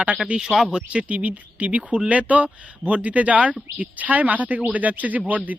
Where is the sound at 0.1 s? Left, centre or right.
Right.